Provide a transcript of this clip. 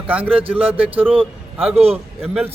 ಕಾಂಗ್ರೆಸ್ ಜಿಲ್ಲಾಧ್ಯಕ್ಷರು ಹಾಗೂ MLC.